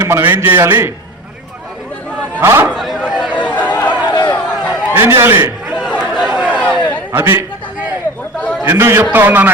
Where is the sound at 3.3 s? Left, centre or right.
Centre.